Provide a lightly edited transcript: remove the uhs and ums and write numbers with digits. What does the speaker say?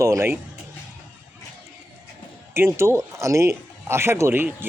নাই, কিন্তু আমি আশা করি।